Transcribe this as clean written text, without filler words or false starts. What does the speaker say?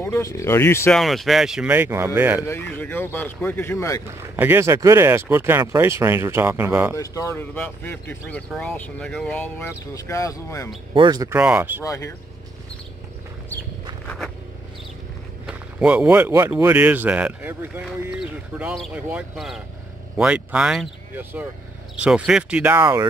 Oldest. Or you sell them as fast as you make them, I bet. They usually go about as quick as you make them. I guess I could ask what kind of price range we're talking about. They start at about 50 for the cross, and they go all the way up to the sky's the limit. Where's the cross? Right here. What wood is that? Everything we use is predominantly white pine. White pine? Yes, sir. So $50.